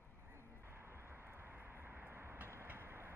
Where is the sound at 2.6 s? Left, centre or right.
Right.